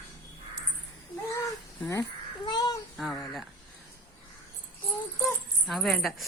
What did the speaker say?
ആ വല. ആ വേണ്ട.